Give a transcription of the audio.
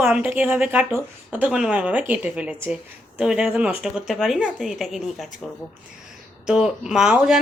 আমটাকে এভাবে কাটো, ততক্ষণ আমার বাবা কেটে ফেলেছে। তো এটাকে তো নষ্ট করতে পারি না, তো এটাকে নিয়ে কাজ করব। তো মাও জানে।